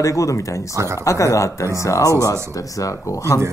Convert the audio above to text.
レコードみたいにさ、赤があったりさ、青があったりさ、こう反